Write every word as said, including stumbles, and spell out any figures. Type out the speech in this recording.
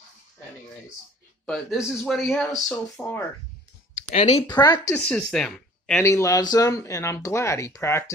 Anyways, but this is what he has so far. And he practices them. And he loves them. And I'm glad he practices.